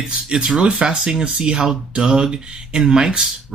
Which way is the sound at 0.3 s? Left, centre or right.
Centre.